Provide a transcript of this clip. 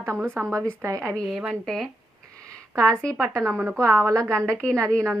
సంభవిస్తాయి. అవి ఏవంటే కాశీపట్టణమునకు ఆవల గండకీ నది.